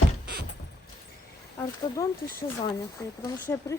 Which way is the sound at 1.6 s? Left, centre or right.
Centre.